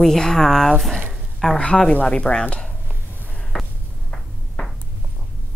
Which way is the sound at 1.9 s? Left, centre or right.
Left.